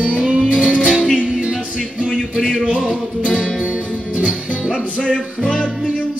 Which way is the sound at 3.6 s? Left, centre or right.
Right.